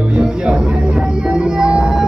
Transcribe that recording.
Yo, yo.